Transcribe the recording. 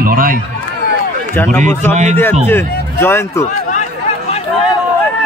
লড়াই। 4 নম্বর শট নিতে যাচ্ছে জয়ন্ত।